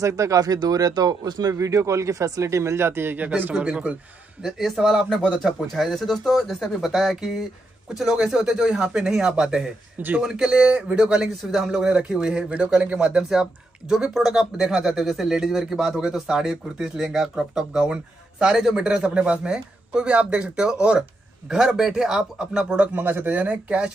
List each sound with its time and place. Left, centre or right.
0.0 s speech: right
3.3 s speech: right
3.5 s speech: centre
4.4 s speech: centre
9.9 s speech: right
10.2 s speech: centre
22.9 s speech: right